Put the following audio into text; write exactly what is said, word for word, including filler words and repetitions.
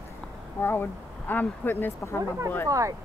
Or I would, I'm putting this behind my butt. Like.